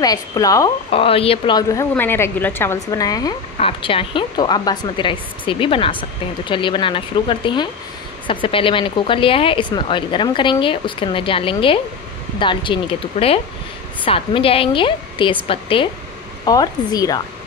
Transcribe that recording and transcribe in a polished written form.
Veg pulao. और ये पुलाव जो है वो मैंने रेगुलर चावल से बनाया है, आप चाहें तो आप बासमती राइस से भी बना सकते हैं। तो चलिए बनाना शुरू करते हैं। सबसे पहले मैंने कुकर लिया है, इसमें ऑयल गरम करेंगे, उसके अंदर डालेंगे दालचीनी के टुकड़े, साथ में जाएंगे तेज़ पत्ते और ज़ीरा।